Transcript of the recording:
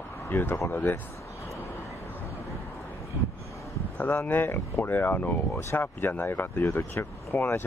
いうところです。ただね、これシャープじゃないかというと結構なシ